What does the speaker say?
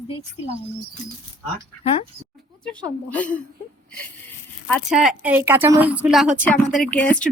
দেখছিলাম আমি। হ্যাঁ, প্রচুর সুন্দর। আচ্ছা, এই কাঁচামরিচগুলা হচ্ছে আমাদের গেস্ট।